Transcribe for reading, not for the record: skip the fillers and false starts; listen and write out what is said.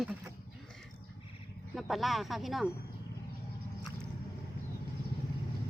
น้ำปลาร้าค่ะพี่น้อง